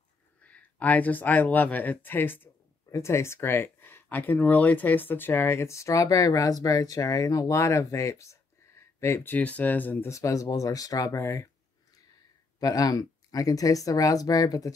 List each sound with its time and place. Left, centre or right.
0.4 s speech: centre
2.9 s speech: left
10.0 s speech: left
12.5 s speech: left